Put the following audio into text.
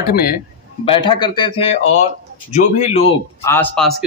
में बैठा करते थे और जो भी लोग आसपास के।